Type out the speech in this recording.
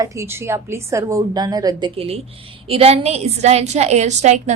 साठीची आपली सर्व उड्डाणं रद्द केली. इराणने इस्रायलच्या एअर स्ट्राईक.